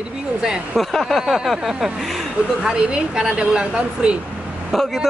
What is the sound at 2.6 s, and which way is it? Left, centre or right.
A woman's voice, centre.